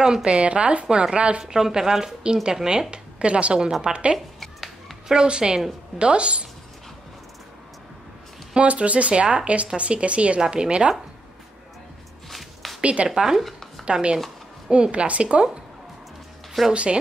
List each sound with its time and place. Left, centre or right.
0.0 s a woman's voice: right
0.8 s speech: centre
1.1 s a woman's voice: right
1.4 s a woman's voice: centre
4.4 s finger snapping: centre
5.0 s a woman's voice: centre
8.5 s a woman's voice: right
12.3 s a sound: centre
12.8 s speech: right
13.1 s speech: centre
13.4 s a sound: centre
14.7 s a woman's voice: right
16.7 s a woman's voice: right